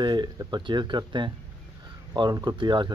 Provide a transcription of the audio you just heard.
Purchase करते हैं और उनको तैयार।